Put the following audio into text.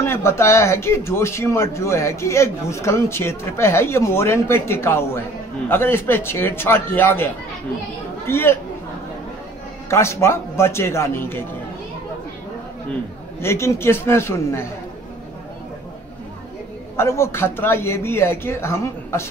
ने बताया है कि जोशीमठ जो है कि एक भूस्खलन क्षेत्र पे है, ये मोरेन पे टिका हुआ है। अगर इस पे छेड़छाड़ किया गया तो ये कस्बा बचेगा नहीं कह के। लेकिन किसने सुनना है? अरे वो खतरा ये भी है कि हम।